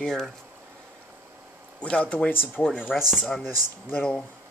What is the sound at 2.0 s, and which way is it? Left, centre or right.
Speech, left.